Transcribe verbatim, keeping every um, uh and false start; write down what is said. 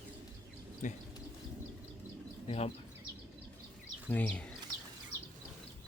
นี่ นี่ครับ นี่